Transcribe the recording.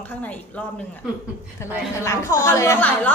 ข้างในอีกรอบนึงอะ ล้างคอเลย หลายรอบ